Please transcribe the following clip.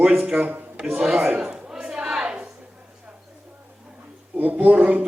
Войска присягаю. Упорно.